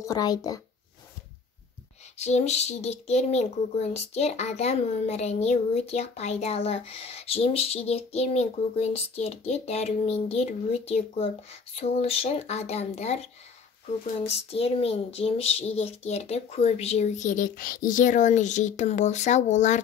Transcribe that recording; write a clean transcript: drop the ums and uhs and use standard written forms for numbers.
Құрайды. Жеміс-жидектер мен көкөністер адам өміріне өте пайдалы. Жеміс-жидектер мен көкөністерде дәрумендер өте көп. Сол үшін адамдар көкөністер мен жеміс-жидектерді көп жеу керек. Егер оны жейтін болса, олар.